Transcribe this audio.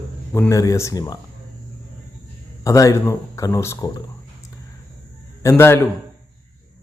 മുന്നേറിയ സിനിമ അതായിരുന്നു കണ്ണൂർ സ്ക്വാഡ്. എന്തായാലും.